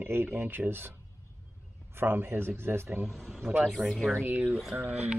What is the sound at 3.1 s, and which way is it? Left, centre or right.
Speech, centre.